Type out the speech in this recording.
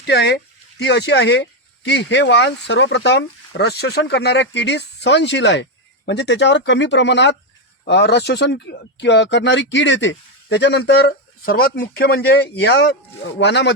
आहे ती अशी आहे की हे वाण सर्वप्रथम रसशोषण करणाऱ्या किडीस सहनशील आहे, म्हणजे त्याच्यावर कमी प्रमाणात रसशोषण करणारी कीड येते. त्याच्यानंतर सर्वात मुख्य म्हणजे या वाणामध्ये.